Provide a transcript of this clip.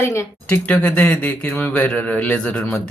না। টিকটকে দেখে দিই কিরম বাইরে লেজারের মধ্যে।